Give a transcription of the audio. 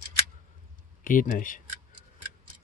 Geht nicht.